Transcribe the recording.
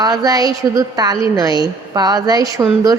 পাওয়া যায় শুধু তালই নয়, পাওয়া যায় সুন্দর।